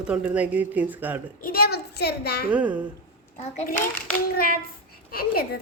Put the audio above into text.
കൊടുത്തോണ്ടിരുന്ന greetings card. ഇതേപോലത്തെ ചെറുതാ. Greeting cards എന്റേത്.